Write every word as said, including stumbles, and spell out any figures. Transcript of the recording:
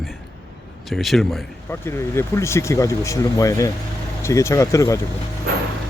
제가 실은 모양이네. 바퀴를 이래 분리시켜 가지고 실는 모양이네. 지게차가 들어가지고.